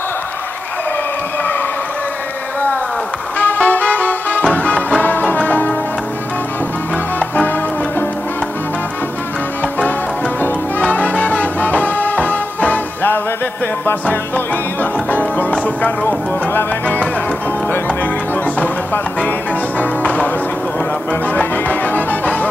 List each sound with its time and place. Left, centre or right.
3.3 s music: left
7.2 s music: left
10.8 s music: left
19.8 s music: left